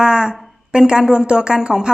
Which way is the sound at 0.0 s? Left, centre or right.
Right.